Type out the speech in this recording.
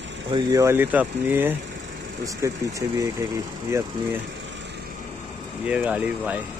और ये वाली तो अपनी है, उसके पीछे भी एक है कि ये अपनी है। ये गाड़ी भाई।